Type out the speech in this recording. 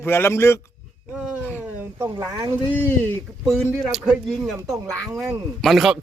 เผื่อลำลึก เออต้องล้างดิปืนที่เราเคยยิงอะมันต้องล้างมั่ง มันเขา